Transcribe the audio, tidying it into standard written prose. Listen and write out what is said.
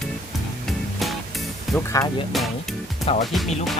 ลูกค้าเยอะไหมเสาร์อาทิตย์มีลูกค้า